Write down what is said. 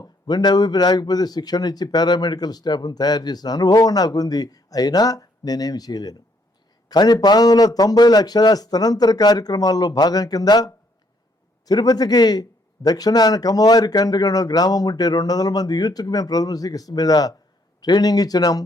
గుండె ఊపిరి ఆగిపోతే శిక్షణ ఇచ్చి పారామెడికల్ స్టాఫ్ను తయారు చేసిన అనుభవం నాకుంది. అయినా నేనేమి చేయలేను. కానీ 1990లో అక్షర స్థలాంతర కార్యక్రమాల్లో భాగం కింద తిరుపతికి దక్షిణాన కమ్మవారి కండ్రిగ గ్రామం ఉంటే 200 మంది యూత్కి మేము ప్రథమ చికిత్స మీద ట్రైనింగ్ ఇచ్చినాం.